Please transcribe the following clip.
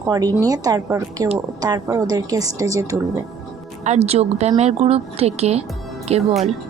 করিয়ে নিয়ে তারপর ওদেরকে স্টেজে তুলবে। আর যোগব্যায়ামের গ্রুপ থেকে কেবল।